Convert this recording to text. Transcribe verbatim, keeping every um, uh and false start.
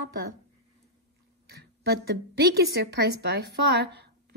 But the biggest surprise by far.